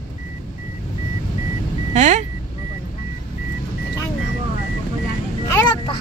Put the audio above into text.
Eh?